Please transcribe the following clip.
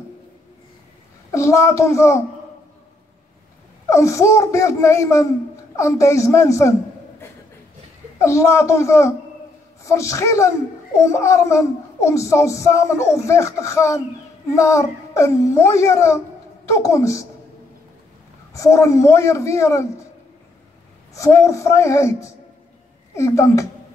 Laten we een voorbeeld nemen aan deze mensen. Laten we verschillen omarmen om zo samen op weg te gaan naar een mooiere toekomst. Voor een mooiere wereld. Voor vrijheid. Ik dank u.